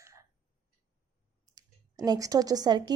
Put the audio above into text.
next వచ్చేసరికి